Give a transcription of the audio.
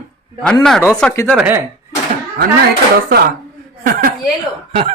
अण्णा, डोसा किधर है? अण्णा, एक डोसा. ये लो.